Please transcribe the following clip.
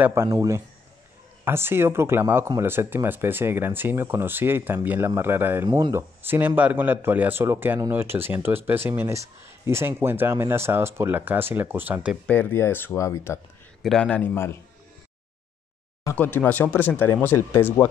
Tapanuli ha sido proclamado como la séptima especie de gran simio conocida y también la más rara del mundo. Sin embargo, en la actualidad solo quedan unos 800 especímenes y se encuentran amenazados por la caza y la constante pérdida de su hábitat. Gran animal. A continuación presentaremos el pez